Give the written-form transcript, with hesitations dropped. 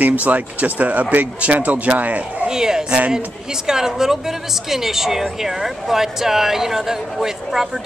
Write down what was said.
Seems like just a big, gentle giant. He is, and he's got a little bit of a skin issue here, but you know, with proper